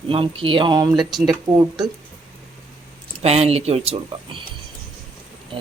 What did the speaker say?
നമുക്ക് ഈ ഓംലെറ്റിന്റെ കൂട്ട് പാനിലേക്ക് ഒഴിച്ചു കൊടുക്കാം.